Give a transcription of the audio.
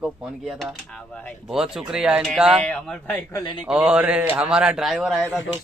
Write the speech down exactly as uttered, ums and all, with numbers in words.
को फोन किया था, हाँ भाई, बहुत शुक्रिया इनका। अमर भाई को लेने के और हमारा ड्राइवर आया था दोस्तों।